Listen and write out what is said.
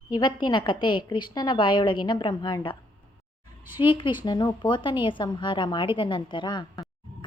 ಇವತ್ತಿನ ಕತೆ ಕೃಷ್ಣನ ಬಾಯೊಳಗಿನ ಬ್ರಹ್ಮಾಂಡ. ಶ್ರೀಕೃಷ್ಣನು ಪೂತನಿಯ ಸಂಹಾರ ಮಾಡಿದ ನಂತರ.